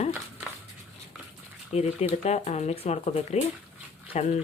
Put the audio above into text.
ಈ ರೀತಿ ಇದಕ್ಕೆ ಮಿಕ್ಸ್ ಮಾಡ್ಕೋಬೇಕ್ರಿ ಚಂದ.